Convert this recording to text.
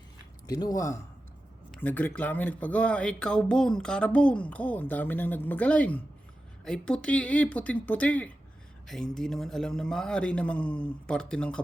Kinuha. Nagreklamo, nagpagawa, ay cowbone, carabone. Ko, ang dami nang nagmagaling. Ay puti eh, puting-puti. Ay hindi naman alam na maaari namang parte ng